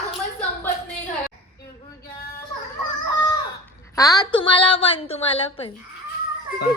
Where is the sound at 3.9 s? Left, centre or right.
Centre.